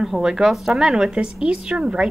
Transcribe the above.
Holy Ghost. Amen. With this Eastern Rite.